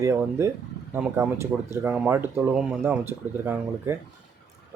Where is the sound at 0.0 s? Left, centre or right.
Centre.